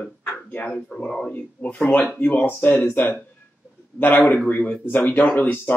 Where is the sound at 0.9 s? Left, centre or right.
Centre.